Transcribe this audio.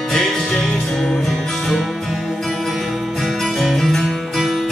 In exchange for your soul.